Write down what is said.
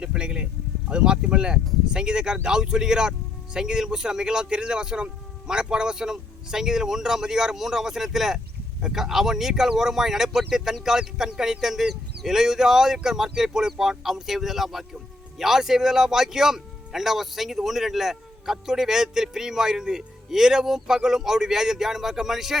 பிள்ளைகளே, அது மாத்திரமல்ல, சங்கீதக்காரர் தாவீது சொல்கிறார். சங்கீதத்தில் புஸ்தகம் மிகவும் தெரிந்த வசனம், மனப்பாட வசனம். சங்கீதத்தில் 1ஆம் அதிகாரம் 3ஆம் வசனத்தில், அவன் நீர்க்கால் ஓரமாய் நடப்பட்டு தன் காலத்தில் தன் கனி தந்து இலையுதிராதிருக்கிற மரத்தை போல இருப்பான். அவன் செய்வதெல்லாம் பாக்கியம். யார் செய்வதெல்லாம் பாக்கியம்? 2ஆம் வசனம் சங்கீதம் 1:2 கர்த்தருடைய வேதத்தில் பிரியமாயிருந்து இரவும் பகலும் அவருடைய வேதத்தில் தியானமாக இருக்க மனுஷன்.